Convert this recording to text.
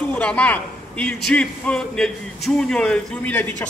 Ma il GIP nel giugno del 2017.